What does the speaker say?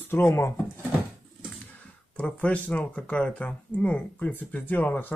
Stromo Professional какая-то. Ну, в принципе, сделана.